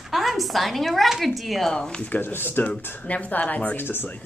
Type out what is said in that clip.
I'm signing a record deal. These guys are stoked. Never thought I'd see Mark's just like,